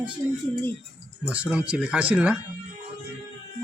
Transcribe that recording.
Mushroom chilli. Mushroom chilli खाशील ना?